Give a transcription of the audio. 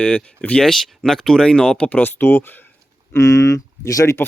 wieś, na której no po prostu jeżeli